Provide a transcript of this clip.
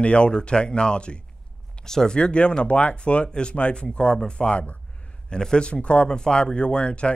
The older technology. So if you're given a Blackfoot, it's made from carbon fiber. And if it's from carbon fiber, you're wearing